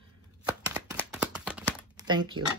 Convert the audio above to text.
Thank you.